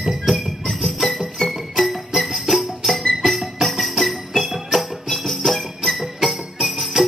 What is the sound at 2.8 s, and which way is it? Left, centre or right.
Music, centre.